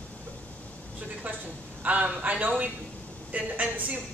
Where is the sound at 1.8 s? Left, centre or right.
Right.